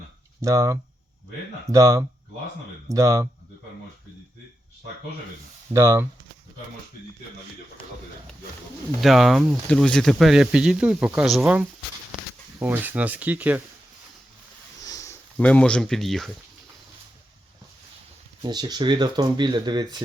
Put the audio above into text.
Да. Видно? Да. Класно видно? Да. А тепер можеш підійти. Так теж видно? Да. Тепер можеш підійти на відео показати, як Да, друзі, тепер я підійду і покажу вам ось наскільки ми можемо під'їхати. Значить, якщо від автомобіля дивитися.